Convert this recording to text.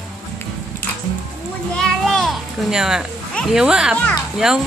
姑娘嘞。姑娘啊，你问啊，你要。